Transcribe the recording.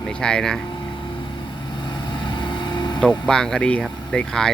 ไม่ใช่นะ ตกบ้างก็ดีครับ ได้คลาย